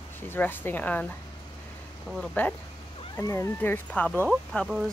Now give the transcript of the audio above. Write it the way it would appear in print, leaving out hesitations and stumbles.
She's resting on the little bed. And then there's Pablo. Pablo is